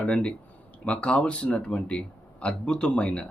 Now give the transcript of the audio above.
మాకు కావలసినటువంటి అద్భుతమైన.